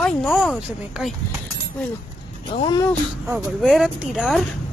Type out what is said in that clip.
Ay, no, se me cae. Bueno, lo vamos a volver a tirar.